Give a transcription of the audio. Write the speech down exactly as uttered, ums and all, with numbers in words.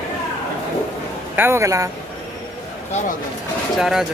काय भाव गेला हा? चार हजार. चार हजार.